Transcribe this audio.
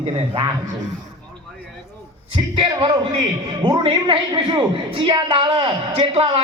તેને રાહ જોઈ 70 વર્ષ સુધી. ગુરુને એમ નહીં પૂછ્યું ચિયા દાળ ચેટલા.